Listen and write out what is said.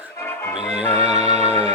Me.